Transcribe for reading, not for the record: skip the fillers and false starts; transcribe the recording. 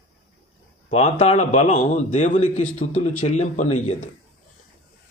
పాతాళ బలం దేవునికి స్తుతులు చెల్లింపనీయదు.